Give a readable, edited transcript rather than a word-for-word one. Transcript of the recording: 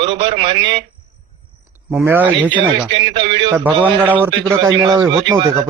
बरोबर, मान्य. मग मेळावे घ्यायचे नाही का? काय भगवानगडावर तिकडं काय मेळावे होत नव्हते का?